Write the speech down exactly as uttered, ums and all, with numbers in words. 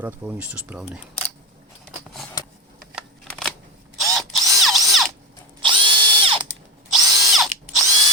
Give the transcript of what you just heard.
Апарат повністю справний.